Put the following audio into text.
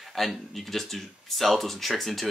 And you can just do saltos and tricks into